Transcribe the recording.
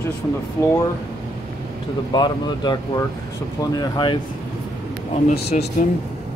Just from the floor to the bottom of the ductwork, so plenty of height on this system.